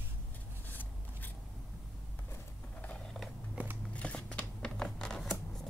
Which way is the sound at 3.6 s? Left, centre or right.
Right.